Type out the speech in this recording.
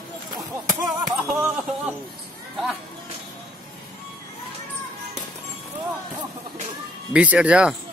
20 जा।